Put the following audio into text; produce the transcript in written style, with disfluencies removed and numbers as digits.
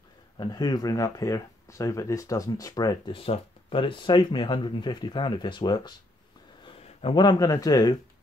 and hoovering up here so that this doesn't spread, this stuff. But it saved me £150 if this works. And what I'm going to do